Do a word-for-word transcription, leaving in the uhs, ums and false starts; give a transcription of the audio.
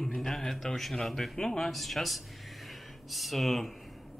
Меня это очень радует. Ну а сейчас с